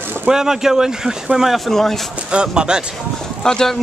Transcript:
Where am I going? Where am I off in life? My bed. I don't